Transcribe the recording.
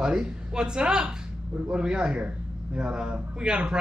Buddy? What's up? What do we got here? We got a